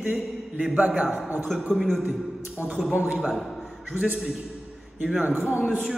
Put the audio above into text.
Les bagarres entre communautés, entre bandes rivales. Je vous explique. Il y a eu un grand monsieur.